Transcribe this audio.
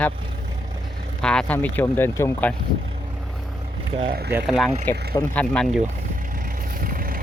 ครับ พาท่านผู้ชมเดินชมก่อน ก็เดี๋ยวกำลังเก็บต้นพันธุ์มันอยู่